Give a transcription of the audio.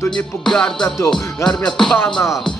To nie pogarda, to armia pana.